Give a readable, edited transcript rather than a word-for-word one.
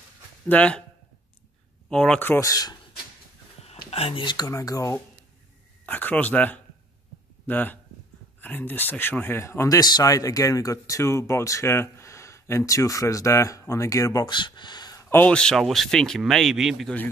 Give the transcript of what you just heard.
There, all across, and it's gonna go across there, there, and in this section here. On this side, again, we got two bolts here and two threads there on the gearbox. Also, I was thinking maybe, because we